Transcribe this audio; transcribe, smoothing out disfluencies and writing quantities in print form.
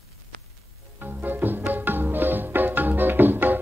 (no speech)